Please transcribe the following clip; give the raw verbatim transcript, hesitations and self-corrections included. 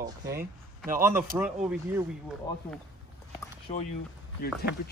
Okay. Now on the front over here, we will also show you your temperature.